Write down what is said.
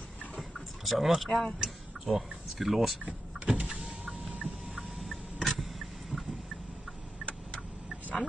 Hast du angemacht? Ja. So, es geht los. Ist an?